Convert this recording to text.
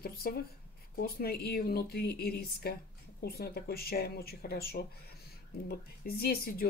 Цитрусовых вкусный и внутри ириска. Вкусный такой, с чаем очень хорошо. Вот. Здесь идет.